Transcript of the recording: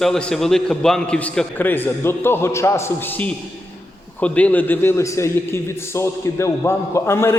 Сталася велика банківська криза. До того часу всі ходили, дивилися, які відсотки, де у банку.